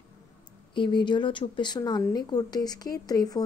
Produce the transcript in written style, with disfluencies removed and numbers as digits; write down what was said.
ఈ వీడియోలో చూపిస్తున్న అన్ని కుర్తీస్కి 3-4.